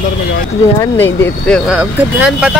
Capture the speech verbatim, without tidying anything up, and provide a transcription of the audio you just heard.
ध्यान नहीं देते हो आपका ध्यान पता।